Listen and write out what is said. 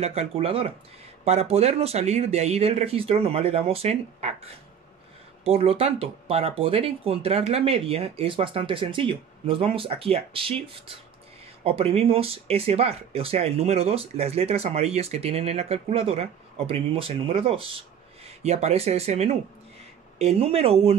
La calculadora. Para podernos salir de ahí del registro, nomás le damos en AC. Por lo tanto, para poder encontrar la media es bastante sencillo. Nos vamos aquí a Shift, oprimimos S bar, o sea, el número 2, las letras amarillas que tienen en la calculadora, oprimimos el número 2 y aparece ese menú. El número 1.